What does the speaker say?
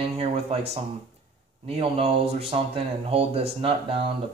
In here with like some needle nose or something and hold this nut down to